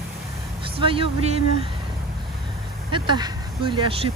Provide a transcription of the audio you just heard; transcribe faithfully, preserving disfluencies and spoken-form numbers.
В свое время. Это были ошибки.